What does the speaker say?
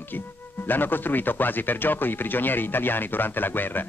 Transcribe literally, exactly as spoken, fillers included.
L'hanno costruito quasi per gioco i prigionieri italiani durante la guerra.